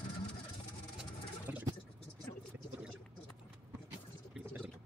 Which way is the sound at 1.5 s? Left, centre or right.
Right.